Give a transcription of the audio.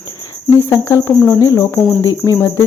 నీ సంకల్పంలోనే లోపం ఉంది. మీ మధ్య.